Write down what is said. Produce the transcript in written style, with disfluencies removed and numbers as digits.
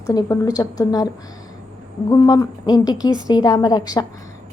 నిపుణులు చెప్తున్నారు. గుమ్మం ఇంటికి శ్రీరామ రక్ష.